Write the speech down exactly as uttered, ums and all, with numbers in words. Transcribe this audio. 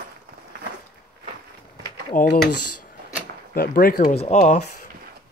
All those, that breaker was off.